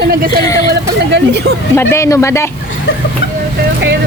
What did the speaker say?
Nagasalita, wala pang nagaling. Made, no, made. Kaya.